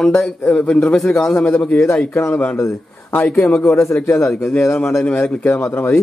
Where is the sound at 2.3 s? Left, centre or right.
Left.